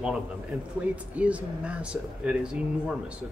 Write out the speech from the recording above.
One of them. And Thwaites is massive. It is enormous.